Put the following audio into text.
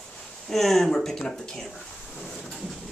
And we're picking up the camera.